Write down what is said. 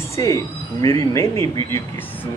इससे मेरी नई नई वीडियो की।